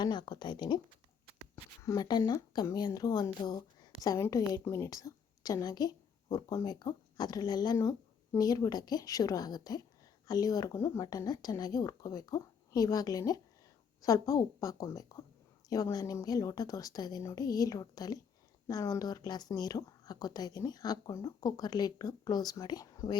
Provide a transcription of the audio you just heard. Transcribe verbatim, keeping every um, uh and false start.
ಹಾಕೋತಾ ಇದ್ದೀನಿ. ಮಟನ್ನ ಕಮ್ಮಿ ಅಂದರೂ ಒಂದು seven to eight minutes ಚೆನ್ನಾಗಿ ಹುರ್ಕೊಬೇಕು. ಅದರಲ್ಲೆಲ್ಲನೂ ನೀರು ಬಿಡೋಕ್ಕೆ ಶುರು ಆಗುತ್ತೆ. ಅಲ್ಲಿವರೆಗೂ ಮಟನ್ನ ಚೆನ್ನಾಗಿ ಹುರ್ಕೋಬೇಕು. ಇವಾಗಲೇ ಸ್ವಲ್ಪ ಉಪ್ಪು ಹಾಕ್ಕೊಬೇಕು. ಇವಾಗ ನಾನು ನಿಮಗೆ ಲೋಟ ತೋರಿಸ್ತಾ ಇದ್ದೀನಿ ನೋಡಿ. ಈ ಲೋಟದಲ್ಲಿ ನಾನು ಒಂದೂವರೆ ಗ್ಲಾಸ್ ನೀರು ಹಾಕ್ಕೋತಾ ಇದ್ದೀನಿ. ಹಾಕ್ಕೊಂಡು cooker lid close ಮಾಡಿ.